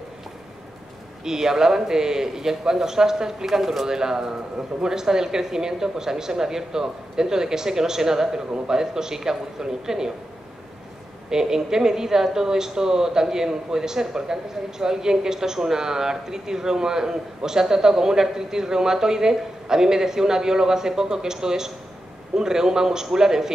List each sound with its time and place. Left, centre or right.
1.2 s speech: centre
11.2 s speech: right